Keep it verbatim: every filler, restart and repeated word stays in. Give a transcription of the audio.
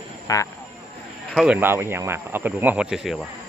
พระ เขาเอิ่นว่าเอาอหย่างมาเอากระดูกมาหดซื่อๆบ่